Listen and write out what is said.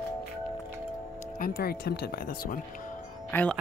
I'm very tempted by this one. I